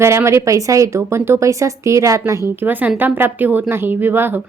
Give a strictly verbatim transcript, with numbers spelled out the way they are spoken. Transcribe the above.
घरामध्ये पैसा येतो पण तो पैसा स्थिर राहत नाही किंवा संतान प्राप्ती होत नाही, विवाह.